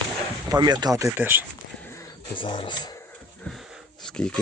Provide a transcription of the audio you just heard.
Пам'ятати теж. Зараз. Скільки.